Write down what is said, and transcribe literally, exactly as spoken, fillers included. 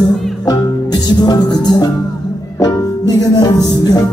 빛이 본 것 같아. 네가 나온 순간.